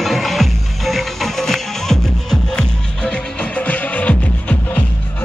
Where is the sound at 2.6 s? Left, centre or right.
Centre.